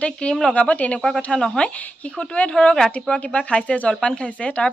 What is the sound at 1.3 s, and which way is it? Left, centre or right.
A woman's voice, left.